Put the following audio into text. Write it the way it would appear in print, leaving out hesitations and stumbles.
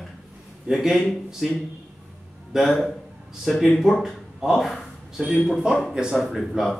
Again, see the set input for SR flip-flop.